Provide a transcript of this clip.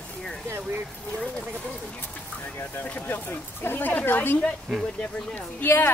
Yeah, weird feeling. It's like a building. Like a building. Like a building? You would never know. Yeah.